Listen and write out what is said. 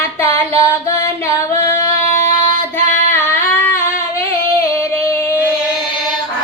માતા લગન વધાવે રે.